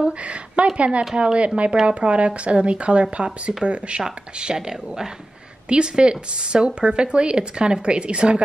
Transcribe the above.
My Pan That palette, my brow products, and then the ColourPop Super Shock Shadow. These fit so perfectly, it's kind of crazy. So I've got